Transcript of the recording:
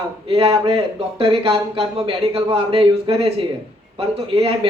AI આપણે ડૉક્ટરી કામકાજમાં, મેડિકલમાં આપણે use કરીએ છીએ, પરંતુ એઆઈ.